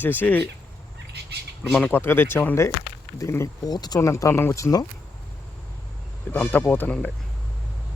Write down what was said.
చేసి ఇప్పుడు మనం కొత్తగా తెచ్చామండి. దీన్ని పూత చూడండి ఎంత అందంగా వచ్చిందో. ఇదంతా పోతానండి.